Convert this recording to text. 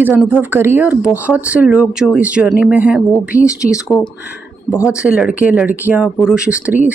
अनुभव करी है और बहुत से लोग जो इस जर्नी में हैं वो भी इस चीज़ को, बहुत से लड़के लड़कियां, पुरुष स्त्री।